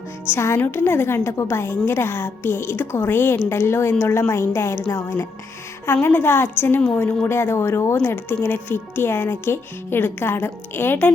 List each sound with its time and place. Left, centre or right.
0.3 s a woman's voice: left
5.8 s speech: left
6.6 s a woman's voice: left
7.3 s a woman's voice: left
8.0 s speech: left